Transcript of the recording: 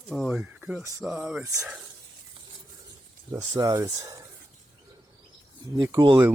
Ой, красавець. Красавець. Ніколи.